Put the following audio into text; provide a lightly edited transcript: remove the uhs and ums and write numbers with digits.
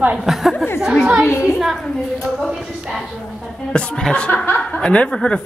Sometimes he's not in the mood. Oh, go get your spatula. A spatula. I never heard of.